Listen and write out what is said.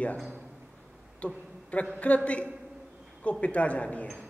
तो प्रकृति को पिता जानिए।